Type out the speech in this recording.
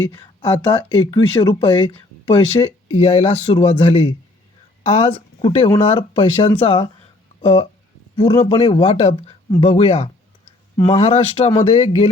आता 2100 रुपये पैसे यायला सुरुवात झाली. आज कुठे होणार पैशांचा पूर्णपणे वाटप बघूया. महाराष्ट्रामध्ये गेले.